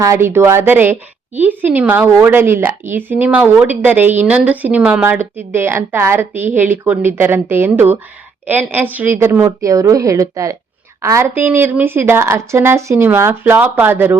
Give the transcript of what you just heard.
ಹಾಡಿದ್ದು. ಆದರೆ ಈ ಸಿನಿಮಾ ಓಡಲಿಲ್ಲ. ಈ ಸಿನಿಮಾ ಓಡಿದ್ದರೆ ಇನ್ನೊಂದು ಸಿನಿಮಾ ಮಾಡುತ್ತಿದ್ದೆ ಅಂತ ಆರತಿ ಹೇಳಿಕೊಂಡಿದ್ದರಂತೆ ಎಂದು ಎನ್.ಎಸ್. ಶ್ರೀಧರ್ ಮೂರ್ತಿ ಅವರು ಹೇಳುತ್ತಾರೆ. ಆರತಿ ನಿರ್ಮಿಸಿದ ಅರ್ಚನಾ ಸಿನಿಮಾ ಫ್ಲಾಪ್ ಆದರೂ.